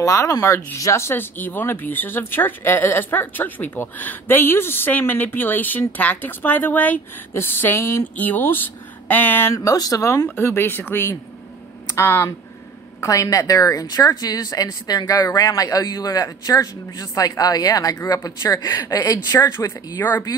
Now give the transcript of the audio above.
A lot of them are just as evil and abusive of church as church people. They use the same manipulation tactics, by the way, the same evils, and most of them who basically claim that they're in churches and sit there and go around like, oh, you learned at the church, and just like, oh yeah, and I grew up with church in church with your